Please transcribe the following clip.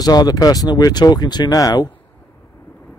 Are the person that we're talking to now.